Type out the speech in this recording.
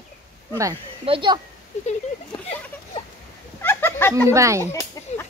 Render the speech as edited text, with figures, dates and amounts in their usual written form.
Vaya. Voy yo. Vaya.